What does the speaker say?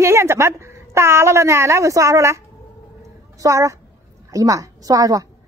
天线怎么耷拉了呢？来，我给刷刷来，刷刷。哎呀妈呀，刷一刷。